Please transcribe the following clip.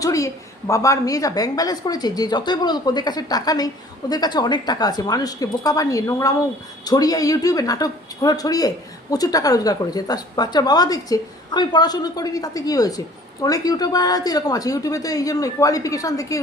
ছড়িয়ে বাবার মেয়ে যা ব্যাংক ব্যালেন্স করেছে, যে যতই বলো ওদের কাছে টাকা নেই, ওদের কাছে অনেক টাকা আছে। মানুষকে বোকা বানিয়ে নোংরামো ছড়িয়ে ইউটিউবে নাটক ছড়িয়ে প্রচুর টাকা রোজগার করেছে। তার বাচ্চার বাবা দেখছে আমি পড়াশোনা করিনি, তাতে কী হয়েছে? অনেক ইউটিউবাররা তো এরকম আছে, ইউটিউবে তো এই জন্যই কোয়ালিফিকেশান দেখে।